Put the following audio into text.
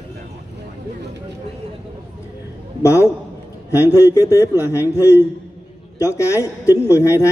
Báo hạng thi kế tiếp là hạng thi chó cái 9-12 tháng.